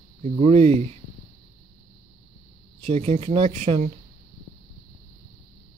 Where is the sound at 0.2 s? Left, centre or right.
Right.